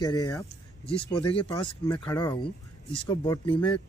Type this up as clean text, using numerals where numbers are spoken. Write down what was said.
कह रहे हैं आप, जिस पौधे के पास मैं खड़ा हूँ इसको बॉटनी में